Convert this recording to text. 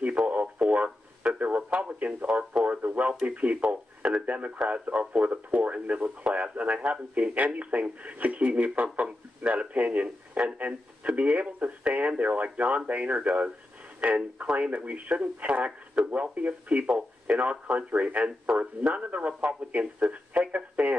People are for, that the Republicans are for the wealthy people and the Democrats are for the poor and middle class. And I haven't seen anything to keep me from that opinion. And to be able to stand there like John Boehner does and claim that we shouldn't tax the wealthiest people in our country, and for none of the Republicans to take a stand.